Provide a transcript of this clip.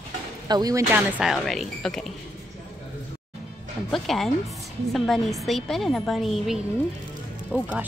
Oh, we went down this aisle already. Okay. Some bookends. Some bunny sleeping and a bunny reading. Oh gosh.